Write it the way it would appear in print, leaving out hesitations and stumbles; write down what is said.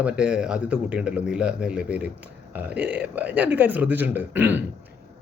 മറ്റേ ആദ്യത്തെ കുട്ടിയുണ്ടല്ലോ, നീല എന്നല്ലേ പേര്. ഞാനൊരു കാര്യം ശ്രദ്ധിച്ചിട്ടുണ്ട്.